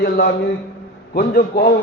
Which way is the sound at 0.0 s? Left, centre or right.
Left.